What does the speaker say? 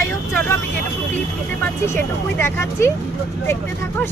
যাই হোক চলো, আমি যেটুকু ক্লিপ নিতে পারছি সেটুকুই দেখাচ্ছি, দেখতে থাকো।